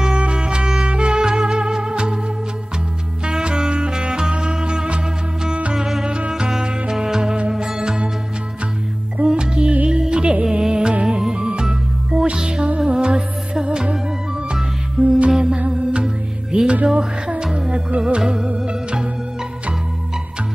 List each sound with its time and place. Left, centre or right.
0.2 s music: right
3.3 s music: right
9.2 s music: right